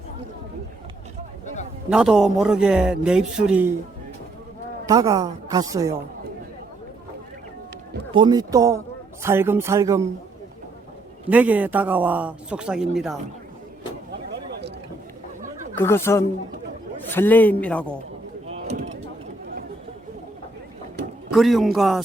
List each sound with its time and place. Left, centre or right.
1.9 s speech: centre
4.9 s a woman's voice: centre
8.1 s a woman's voice: centre
11.3 s speech: centre
15.7 s a man's voice: centre
18.5 s mechanisms: right
21.3 s speech: centre